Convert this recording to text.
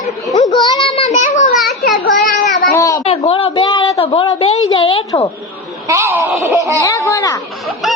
હું ઘોડામાં બેહું વાસે ઘોડાના. હે, ઘોડો બેહાડે તો ઘોડો બેહી જાય હેઠો. હે ઘોડા?